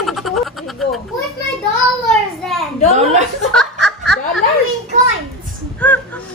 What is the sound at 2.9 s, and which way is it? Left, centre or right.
Chuckle, right.